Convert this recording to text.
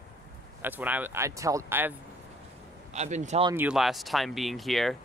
That's when I've been telling you last time being here.